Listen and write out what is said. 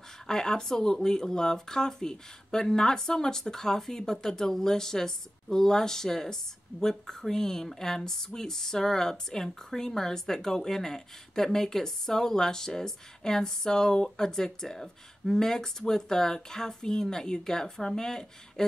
I absolutely love coffee, but not so much the coffee, but the delicious, luscious whipped cream and sweet syrups and creamers that go in it that make it so luscious and so addictive. Mixed with the caffeine that you get from it.